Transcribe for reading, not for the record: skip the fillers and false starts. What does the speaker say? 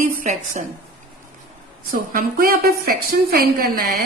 Fraction. So हमको यहाँ पे फ्रैक्शन फाइंड करना है।